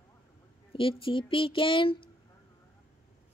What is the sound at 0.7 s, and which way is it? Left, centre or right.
Speech, left.